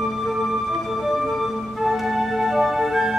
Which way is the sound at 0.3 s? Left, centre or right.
Centre.